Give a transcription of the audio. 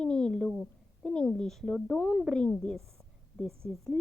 నీళ్ళు. దీని ఇంగ్లీష్లో don't drink this, this is.